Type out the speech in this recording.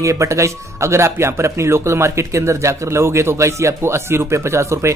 But guys अगर आप यहाँ पर अपनी लोकल मार्केट के अंदर जाकर लोगे तो गाइस ये आपको 80 रुपए 50 रुपए।